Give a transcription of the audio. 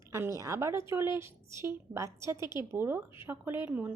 আমি আবারও চলে এসেছি বাচ্চা থেকে বুড়ো সকলের মন।